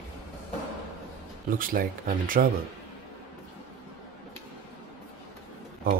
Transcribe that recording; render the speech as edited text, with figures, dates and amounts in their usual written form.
Looks like I'm in trouble. Oh.